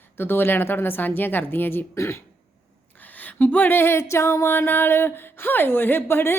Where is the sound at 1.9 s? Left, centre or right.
Left.